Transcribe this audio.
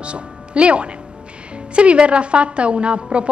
Leone. Se vi verrà fatta una proposta